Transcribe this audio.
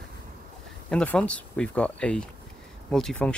In the front we've got a multifunction